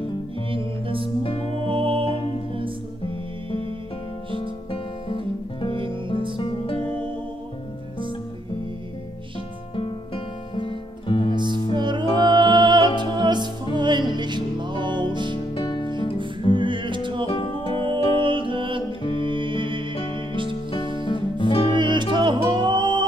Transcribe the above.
In des Mondes Licht, in des Mondes Licht. Des Verräters feindlich Lauschen, fürchte Holde nicht, fürchte.